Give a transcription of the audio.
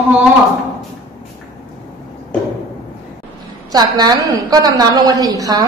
ฮอล์ จากนั้นก็นำน้ำลงมาเทอีกครั้ง